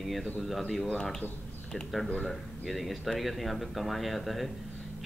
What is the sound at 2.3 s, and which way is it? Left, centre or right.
Speech, centre.